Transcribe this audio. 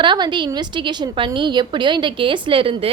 வந்து இன்வெஸ்டிகேஷன் பண்ணி எப்படியோ இந்த கேஸ்ல இருந்து